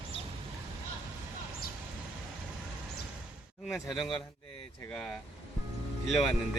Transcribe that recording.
엄청난 자전거를 한 대 제가 빌려왔는데.